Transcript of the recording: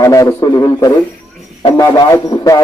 আলা রাসূলিহিল কারীম। আম্মা বা'দ।